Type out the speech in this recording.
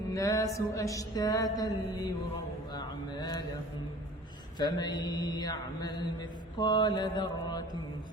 الناس أشتاتا ليروا أعمالهم فمن يعمل مثقال ذرة.